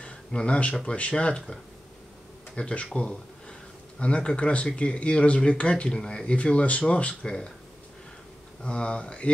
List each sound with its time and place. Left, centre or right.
0.0 s a sound: centre
0.8 s speech: left
8.6 s speech: left